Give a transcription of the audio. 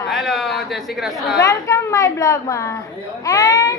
Hello, જય Shri Krishna. Welcome my બ્લોગમાં. And.